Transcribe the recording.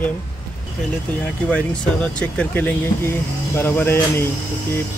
हम पहले तो यहाँ की वायरिंग सारा चेक करके लेंगे कि बराबर है या नहीं, क्योंकि।